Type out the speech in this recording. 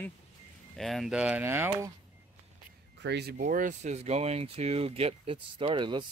And now Crazy Boris is going to get it started. Let's